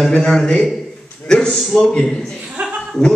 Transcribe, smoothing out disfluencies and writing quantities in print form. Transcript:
I've been there on a date. Their slogan will.